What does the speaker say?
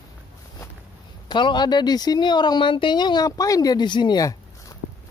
Kalau ada di sini orang mantenya ngapain dia di sini ya?